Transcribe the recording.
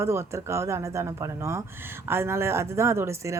ஒருத்தருக்காவது அன்னதானம் பண்ணணும். அதனால் அதுதான் அதோட சிறப்பு.